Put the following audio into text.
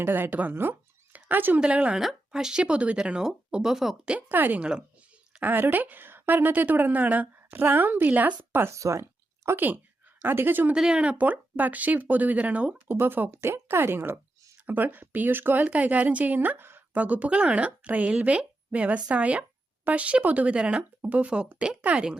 ചെയ്യേണ്ടതായിട്ട് വന്നു. ആ ചുമതലകളാണ് ഭക്ഷ്യ പൊതുവിതരണവും ഉപഭോക്തൃ കാര്യങ്ങളും. ആരുടെ മരണത്തെ തുടർന്നാണ്? റാം വിലാസ് പസ്വാൻ. ഓക്കെ, അധിക ചുമതലയാണ് അപ്പോൾ ഭക്ഷ്യ പൊതുവിതരണവും ഉപഭോക്തൃ കാര്യങ്ങളും. അപ്പോൾ പീയൂഷ് ഗോയൽ കൈകാര്യം ചെയ്യുന്ന വകുപ്പുകളാണ് റെയിൽവേ, വ്യവസായ, ഭക്ഷ്യ പൊതുവിതരണം, ഉപഭോക്തൃ കാര്യങ്ങൾ.